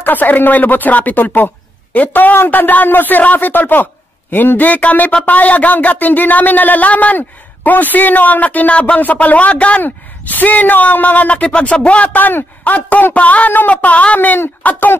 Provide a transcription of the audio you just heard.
Ka sa iring Noel Lubot si Raffy Tulfo. Ito ang tandaan mo si Raffy Tulfo. Hindi kami papayag hanggat hindi namin nalalaman kung sino ang nakinabang sa paluwagan, sino ang mga nakipagsabuatan, at kung paano mapaamin, at kung